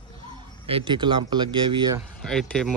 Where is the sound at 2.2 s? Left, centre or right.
Centre.